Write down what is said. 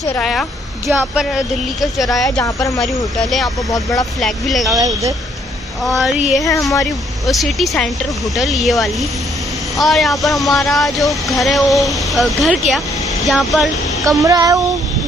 चौराहा, जहाँ पर दिल्ली का चौराहा, जहाँ पर हमारी होटल है। यहाँ पर बहुत बड़ा फ्लैग भी लगा हुआ है उधर। और ये है हमारी city centre hotel, ये वाली। और यहाँ पर हमारा जो घर है वो घर क्या, जहाँ पर कमरा है वो।